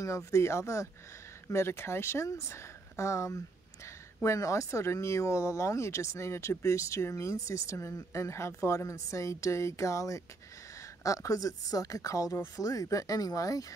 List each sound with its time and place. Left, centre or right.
0.0 s speech: left